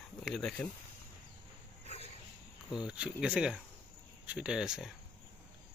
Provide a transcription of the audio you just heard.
এই যে দেখেন, গেছে গা, ছুটে গেছে।